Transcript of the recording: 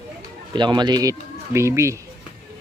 Pinakamaliit, baby.